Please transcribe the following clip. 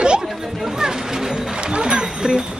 Три.